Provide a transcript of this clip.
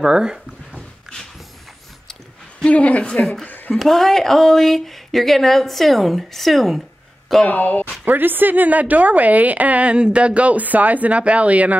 You want to. Bye, Ollie. You're getting out soon. Soon. Go. No. We're just sitting in that doorway and the goat sizing up Ellie, and